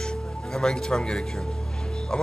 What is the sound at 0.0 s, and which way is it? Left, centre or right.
A man's voice, centre.